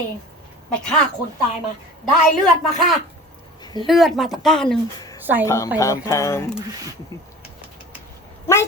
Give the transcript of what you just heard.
ไปฆ่าคนตายมา ได้เลือดมาค่ะ เลือดมาตะกร้าหนึ่งใส่ลงไปเลยค่ะ ไม่